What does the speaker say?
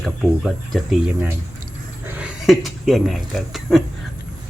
กับปู่ก็จะตียังไง ยังไงก็